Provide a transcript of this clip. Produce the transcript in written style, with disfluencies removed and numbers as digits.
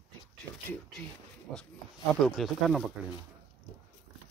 ٹھیک، ٹھیک، ٹھیک، ٹھیک۔ بس آپے اٹھیسی، کرنا پکڑے نا۔